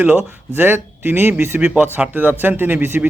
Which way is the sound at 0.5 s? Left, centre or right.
Right.